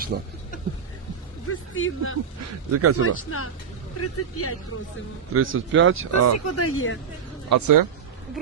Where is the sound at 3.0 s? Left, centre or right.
Left.